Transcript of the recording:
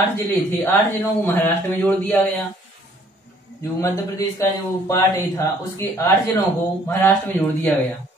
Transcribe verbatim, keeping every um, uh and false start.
आठ जिले थे, आठ जिलों को महाराष्ट्र में जोड़ दिया गया। जो मध्य प्रदेश का जो पार्ट ए था उसके आठ जिलों को महाराष्ट्र में जोड़ दिया गया।